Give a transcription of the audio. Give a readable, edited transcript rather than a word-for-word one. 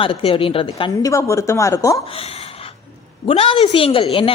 இருக்குது அப்படின்றது கண்டிப்பாக பொருத்தமாக இருக்கும். குணாதிசயங்கள் என்ன?